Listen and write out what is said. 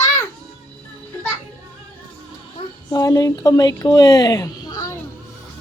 Ano yung kamay ko eh. Ano?